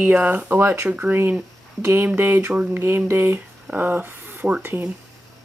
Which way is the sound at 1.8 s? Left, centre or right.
Right.